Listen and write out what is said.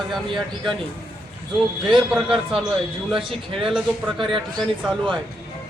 आज आम्ही या ठिकाणी जो गैरप्रकार चालू आहे, जीवनाशी खेळायला जो प्रकार या ठिकाणी चालू आहे.